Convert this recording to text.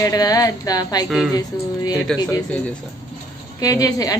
కదా ఇట్లా 5 kgs 8 kgs.